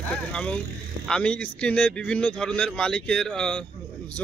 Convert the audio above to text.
করবেন। এবং আমি স্ক্রিনে বিভিন্ন ধরনের মালিকের।